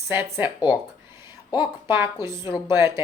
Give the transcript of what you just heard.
Все це ок. Ок, пакусь зробити.